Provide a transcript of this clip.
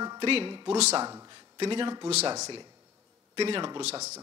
ତ୍ରିନ୍ ପୁରୁଷାନ, ତିନି ଜଣ ପୁରୁଷ ଆସିଲେ, ତିନି ଜଣ ପୁରୁଷ ଆସିଛନ୍ତି।